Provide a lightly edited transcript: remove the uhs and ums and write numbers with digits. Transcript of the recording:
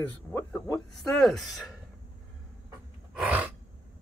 What is this?